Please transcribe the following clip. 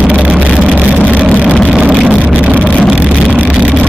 (no speech)